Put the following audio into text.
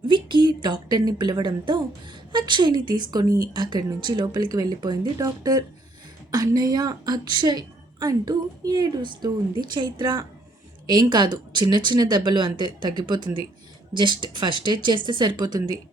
విక్కీ డాక్టర్ని పిలవడంతో అక్షయ్ని తీసుకొని అక్కడి నుంచి లోపలికి వెళ్ళిపోయింది డాక్టర్. అన్నయ్య, అక్షయ్ అంటూ ఏడుస్తూ ఉంది చైత్ర. ఏం కాదు, చిన్న చిన్న దెబ్బలు అంతే, తగ్గిపోతుంది. Just first aid చేస్తే సరిపోతుంది.